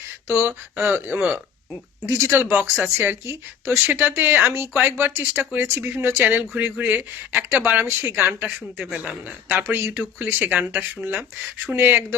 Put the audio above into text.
তো digital box আছে আর কি। তো সেটাতে আমি কয়েকবার চেষ্টা করেছি বিভিন্ন চ্যানেল ঘুরে ঘুরে, একটা বার আমি সেই গানটা শুনতে পেলাম না। তারপরে ইউটিউব খুলে সে গানটা শুনলাম, শুনে একদম।